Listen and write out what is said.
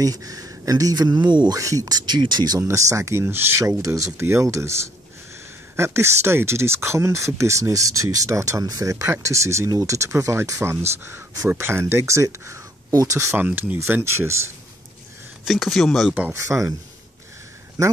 And even more heaped duties on the sagging shoulders of the elders. At this stage, it is common for business to start unfair practices in order to provide funds for a planned exit or to fund new ventures. Think of your mobile phone. Now